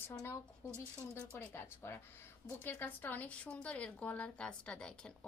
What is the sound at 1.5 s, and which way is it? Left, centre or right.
Speech, left.